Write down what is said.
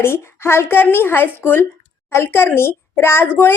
Halkarni high school, Halkarni, Rajgole.